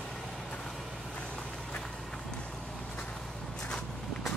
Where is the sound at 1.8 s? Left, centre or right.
Centre.